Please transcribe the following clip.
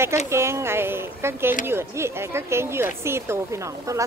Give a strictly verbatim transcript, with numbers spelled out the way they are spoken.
กางเกงไอ้กางเกงยืดยี่ไอ้กางเกงยืดสี่ตัวพี่น้องตัวละ